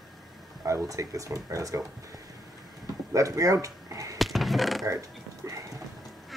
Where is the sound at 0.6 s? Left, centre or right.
Right.